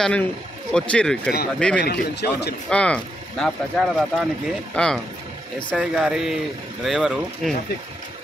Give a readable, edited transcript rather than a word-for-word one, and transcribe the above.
వచ్చిర్రు ఇక్కడికి భీమినికి. నా ప్రచార రథానికి ఎస్ఐ గారి డ్రైవరు.